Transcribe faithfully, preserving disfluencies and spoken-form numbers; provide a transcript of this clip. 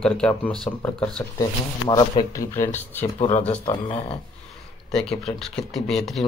करके आप में संपर्क कर सकते हैं। हमारा फैक्ट्री फ्रेंड्स जयपुर राजस्थान में है। देखिए फ्रेंड्स कितनी बेहतरीन।